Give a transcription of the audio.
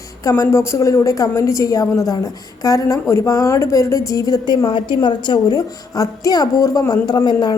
Comment ബോക്സുകളിലൂടെ comment ചെയ്യാവുന്നതാണ്. കാരണം ഒരുപാട് പേരുടെ ജീവിതത്തെ മാറ്റിമറിച്ച ഒരു അത്യപൂർവ മന്ത്രം എന്നാണ്.